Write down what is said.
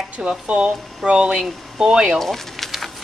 To a full rolling boil.